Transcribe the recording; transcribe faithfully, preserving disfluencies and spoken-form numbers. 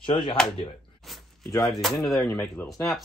Shows you how to do it. You drive these into there and you make little snaps.